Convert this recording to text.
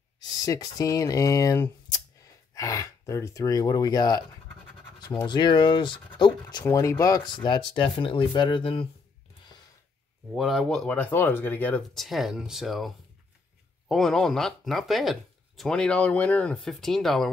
16 and 33. What do we got? Small zeros. Oh, 20 bucks. That's definitely better than what I thought I was going to get of 10. So all in all, not bad. $20 winner and a $15